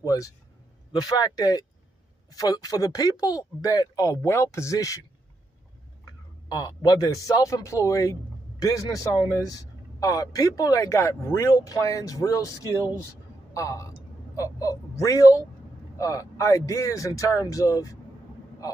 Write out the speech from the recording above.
Was the fact that for the people that are well positioned, whether it's self-employed, business owners, people that got real plans, real skills, real ideas in terms of